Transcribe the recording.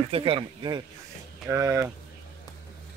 تكرم.